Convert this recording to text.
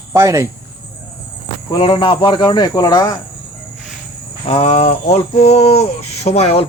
পায় নাই। কলাটা না পাওয়ার কারণে কলাটা অল্প সময় অল্প।